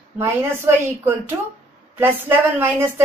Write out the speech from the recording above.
Minus y equal to plus 11 minus.